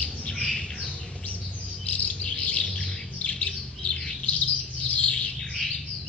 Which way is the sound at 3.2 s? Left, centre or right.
Left.